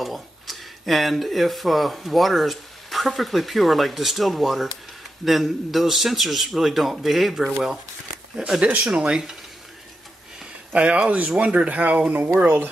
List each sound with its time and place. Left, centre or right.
0.0 s a man's voice: centre
8.5 s speech: centre
10.7 s speech: right